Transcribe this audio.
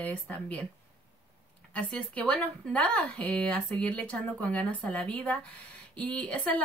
También. Así es que bueno, nada, a seguirle echando con ganas a la vida. Y esa es la